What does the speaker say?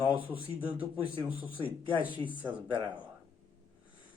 Сусіда, допустим, сусід, пять-шість ся збирало.